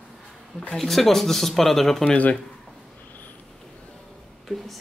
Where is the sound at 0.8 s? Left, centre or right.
Centre.